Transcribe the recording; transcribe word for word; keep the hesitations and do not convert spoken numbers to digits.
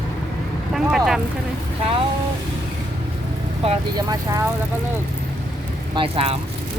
ตั้งประจำใช่ไหม เช้า ปกติจะมาเช้าแล้วก็เลิกบ่ายสาม